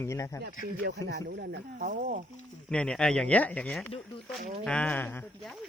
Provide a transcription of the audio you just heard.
อย่างนี้นะครับ เนี่ยปีเดียวขนาดนู้นน่ะโต เนี่ยเอออย่างเงี้ยอย่างเงี้ย ดูต้น อ่า ต้นใหญ่